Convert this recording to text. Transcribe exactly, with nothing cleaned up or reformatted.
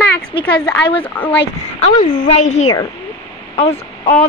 Max because I was like, I was right here. I was all